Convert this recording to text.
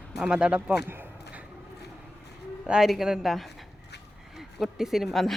മമതയോടൊപ്പം അതായിരിക്കണുണ്ടാ Kutty cinema.